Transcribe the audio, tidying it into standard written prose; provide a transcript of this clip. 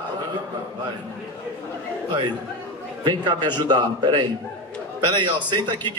Vai. Aí. Vem cá me ajudar, peraí. Peraí, ó, senta aqui.